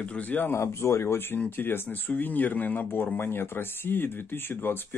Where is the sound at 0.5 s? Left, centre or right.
Left.